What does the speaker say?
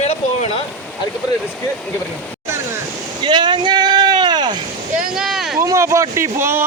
மேலே போக வேணாம், அதுக்கப்புறம் ரிஸ்க்கு. இங்கே பாருங்க. ஏங்க ஏங்க பூமா பாட்டி.